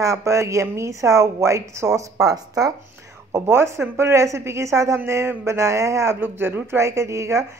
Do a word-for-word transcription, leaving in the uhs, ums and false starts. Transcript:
यहाँ पर यम्मी सा white sauce pasta और बहुत सिंपल रेसिपी के साथ हमने बनाया है, आप लोग ज़रूर ट्राई करिएगा।